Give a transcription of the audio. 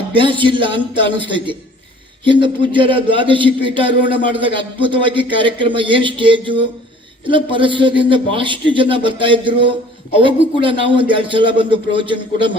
ಅಭ್ಯಾಸ ಇಲ್ಲ ಅಂತ ಅನಿಸ್ತೈತಿ. ಹಿಂದೆ ಪೂಜ್ಯರ ದ್ವಾದಶಿ ಪೀಠಾರೋಹಣ ಮಾಡಿದಾಗ ಅದ್ಭುತವಾಗಿ ಕಾರ್ಯಕ್ರಮ, ಏನು ಸ್ಟೇಜು ಎಲ್ಲ ಪರಸ್ಪರದಿಂದ ಬಹಳಷ್ಟು ಜನ ಬರ್ತಾ ಇದ್ರು. ಅವಾಗೂ ಕೂಡ ನಾವು ಒಂದೆರಡು ಸಲ ಬಂದು ಪ್ರವಚನ ಕೂಡ.